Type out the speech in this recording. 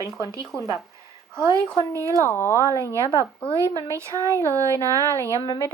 เป็นคนที่คุณแบบเฮ้ยคนนี้หรออะไรเงี้ยแบบเอ้ยมันไม่ใช่เลยนะอะไรเงี้ยมันไม่